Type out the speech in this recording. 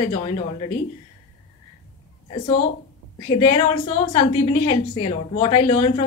I joined already. So there also Sandeepany helps me a lot. What I learned from